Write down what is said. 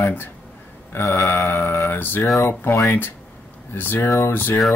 0.00.